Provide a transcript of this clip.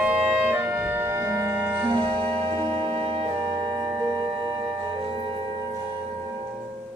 (no speech)